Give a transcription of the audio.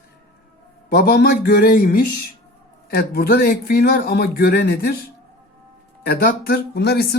Babama göreymiş. Evet, burada da ek fiil var ama göre nedir? Edattır. Bunlar isim.